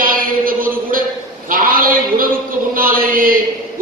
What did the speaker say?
இருந்த போது கூட காலை உணவுக்கு முன்னாலேயே.